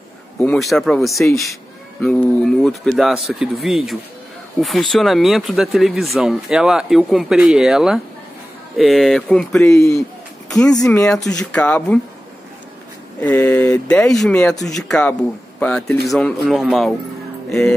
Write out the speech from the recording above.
Vou mostrar para vocês no outro pedaço aqui do vídeo o funcionamento da televisão. Eu comprei ela, comprei 15 metros de cabo, 10 metros de cabo para a televisão normal,